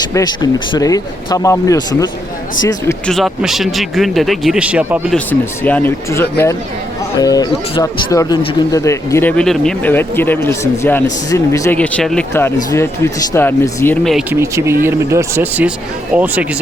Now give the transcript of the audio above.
5 günlük süreyi tamamlıyorsunuz. Siz 360. günde de giriş yapabilirsiniz. Yani 300 ben 364. günde de girebilir miyim? Evet, girebilirsiniz. Yani sizin vize geçerlilik tarihiniz, vize bitiş tarihiniz 20 Ekim 2024 ise siz 18